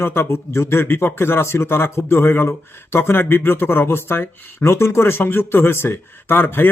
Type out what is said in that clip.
যুদ্ধের বিপক্ষে যারা ছিল তারা ক্ষুব্ধ হয়ে গেল। তখন এক বিব্রতকর অবস্থায় নতুন করে সংযুক্ত হয়েছে তার ভাইয়ের।